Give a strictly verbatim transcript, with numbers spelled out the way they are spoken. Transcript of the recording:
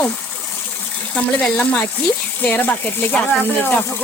നമ്മൾ വെള്ളം മാറ്റി വേറെ ബക്കറ്റിലേക്ക് ആക്കുന്നുണ്ട് കേട്ടോ.